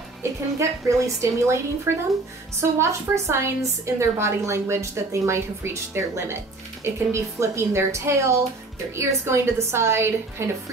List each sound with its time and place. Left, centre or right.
0.2 s a woman's voice: right
1.9 s speech: right
2.8 s a woman's voice: right